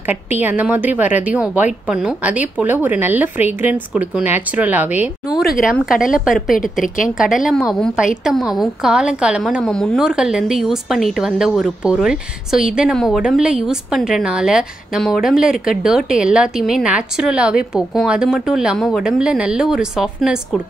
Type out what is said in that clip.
கட்டி அந்த மாதிரி வர்றதையும் அவாய்ட் பண்ணும். அதே போல் ஒரு நல்ல ஃப்ரேக்ரன்ஸ் கொடுக்கும் நேச்சுரலாகவே. 100 கிராம் கடலை பருப்பு எடுத்திருக்கேன். கடலை மாவும் பைத்த மாவும் காலங்காலமாக நம்ம முன்னோர்கள்லேருந்து யூஸ் பண்ணிட்டு வந்த ஒரு பொருள். ஸோ இதை நம்ம உடம்புல யூஸ் பண்ணுறனால நம்ம உடம்புல இருக்க டர்ட் எல்லாத்தையுமே நேச்சுரலாகவே போக்கும். அது மட்டும் இல்லாமல் உடம்புல நல்ல ஒரு சாஃப்ட்னஸ் கொடுக்கும்.